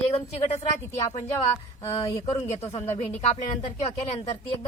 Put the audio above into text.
एकदम चिकटच राहते ती. आपण जेव्हा हे करून घेतो, समजा भेंडी कापल्यानंतर किंवा केल्यानंतर ती एकदम.